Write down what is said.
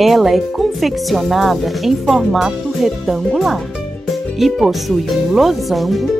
Ela é confeccionada em formato retangular e possui um losango